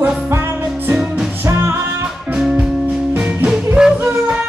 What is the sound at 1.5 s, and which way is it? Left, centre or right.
Music, right.